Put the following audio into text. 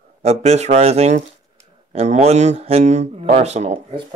Abyss Rising, and 1 Hidden Arsenal.